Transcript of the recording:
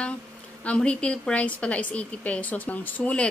Retail price pala is 80 pesos. Ang sulit.